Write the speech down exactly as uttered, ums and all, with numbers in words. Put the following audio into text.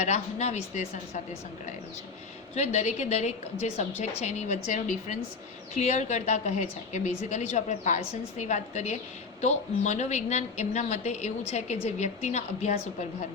તરાહના વિશ્લેષણ સાથે સંકળાયેલું છે. જો એ દરેકે દરેક જે સબ્જેક્ટ છે એની વચ્ચેનો ડિફરન્સ ક્લિયર કરતા કહે છે કે બેઝિકલી જો આપણે પાર્સન્સની વાત કરીએ તો મનોવિજ્ઞાન એમના મતે એવું છે કે જે વ્યક્તિના અભ્યાસ ઉપર ભાર.